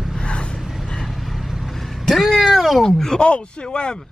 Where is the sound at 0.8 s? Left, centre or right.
Centre.